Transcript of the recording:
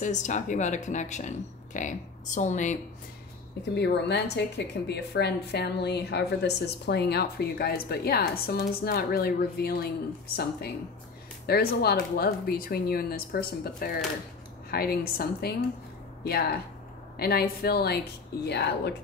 Is talking about a connection, okay? Soulmate. It can be romantic, it can be a friend, family, however this is playing out for you guys. But yeah, someone's not really revealing something. There is a lot of love between you and this person, but they're hiding something. Yeah. And I feel like, yeah, look.